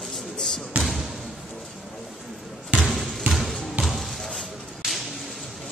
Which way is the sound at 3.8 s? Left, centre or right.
Centre.